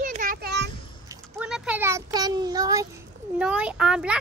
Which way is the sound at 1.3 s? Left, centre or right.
Centre.